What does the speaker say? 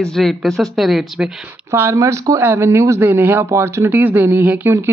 Rate पे, सस्ते rates पे। फार्मर्स को एवेन्यूज़ देने हैं, अपॉर्चुनिटीज़ देनी है कि उनकी।